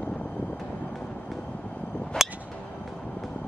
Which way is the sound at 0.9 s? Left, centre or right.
Centre.